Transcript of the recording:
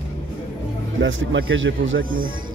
Plastik makyaj yapılacak mı?